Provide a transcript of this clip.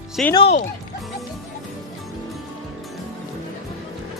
Sino?